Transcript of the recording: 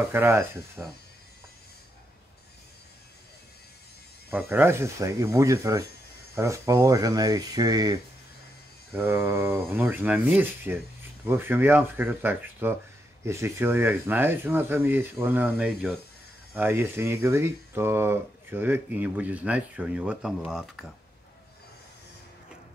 Покрасится. Покрасится и будет расположена еще и в нужном месте. В общем, я вам скажу так, что если человек знает, что она там есть, он ее найдет. А если не говорить, то человек и не будет знать, что у него там латка.